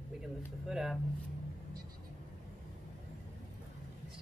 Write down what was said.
We can lift the foot up.